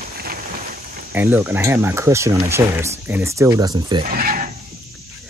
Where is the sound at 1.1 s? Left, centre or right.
Centre.